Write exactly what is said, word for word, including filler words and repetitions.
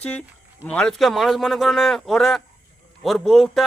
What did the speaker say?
মানুষকে মানুষ মনে করে না ওরা, ওর বউটা।